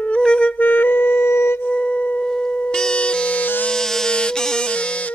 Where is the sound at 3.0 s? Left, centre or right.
Left.